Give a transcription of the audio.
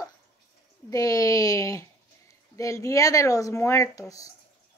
Del Día de los Muertos.